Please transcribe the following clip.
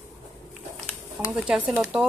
Vamos a echárselo todo.